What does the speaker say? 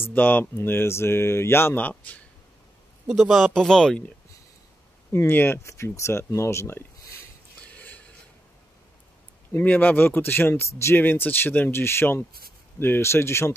Z Jana budowała po wojnie, nie w piłce nożnej. Umiera w roku 1960.